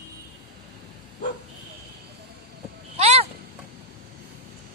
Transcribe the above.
Ayo.